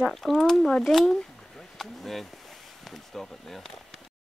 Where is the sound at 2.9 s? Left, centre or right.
Centre.